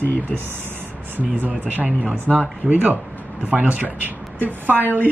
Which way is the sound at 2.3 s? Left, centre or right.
Centre.